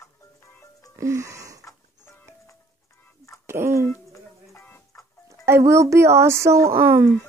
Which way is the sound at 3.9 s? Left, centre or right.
Left.